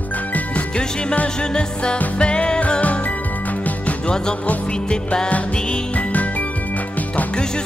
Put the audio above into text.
Puisque j'ai ma jeunesse à faire, je dois en profiter pardi. Tant que je